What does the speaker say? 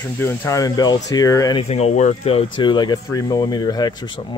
I'm doing timing belts here. Anything will work though too, like a 3mm hex or something.